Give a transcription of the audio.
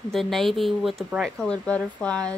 The navy with the bright colored butterflies.